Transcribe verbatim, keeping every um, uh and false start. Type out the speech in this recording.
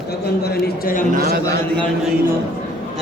তখন বলে, নিশ্চয় আমরা সবাই আল্লাহর জন্য।